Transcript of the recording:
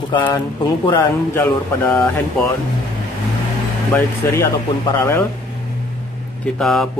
Bukan pengukuran jalur pada handphone, baik seri ataupun paralel. Kita